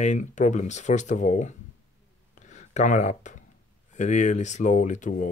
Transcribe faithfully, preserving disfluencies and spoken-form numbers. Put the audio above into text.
Main problems. First of all, camera app really slowly to load.